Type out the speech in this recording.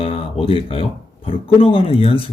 어디일까요? 바로 끊어가는 이한수.